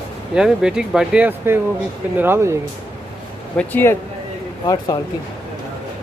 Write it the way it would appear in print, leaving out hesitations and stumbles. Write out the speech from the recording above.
यार मेरी बेटी की बर्थडे है, उस पर वो भी फिर नाराज़ हो जाएगी। बच्ची है 8 साल की।